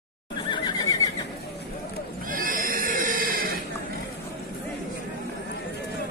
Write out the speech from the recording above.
(no speech)